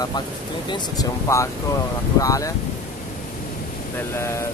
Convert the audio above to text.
La parte statunitense c'è un parco naturale del